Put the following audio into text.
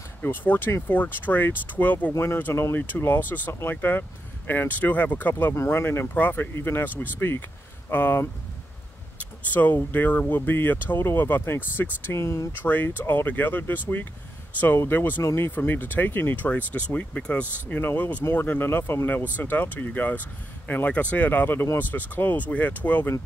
It was 14 Forex trades, 12 were winners and only 2 losses, something like that. And still have a couple of them running in profit even as we speak. So there will be a total of, I think, 16 trades altogether this week. So there was no need for me to take any trades this week because, you know, it was more than enough of them that was sent out to you guys. And like I said, out of the ones that's closed, we had 12 in